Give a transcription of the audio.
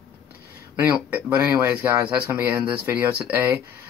But anyways, guys, that's going to be the end of this video today.